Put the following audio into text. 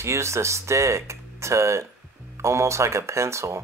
Use the stick to almost like a pencil.